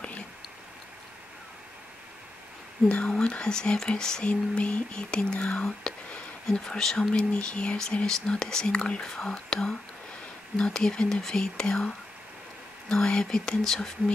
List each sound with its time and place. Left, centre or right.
3.1 s speech: left
4.3 s speech: left; by 13.9 s centre